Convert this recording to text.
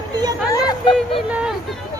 Ang landi nila.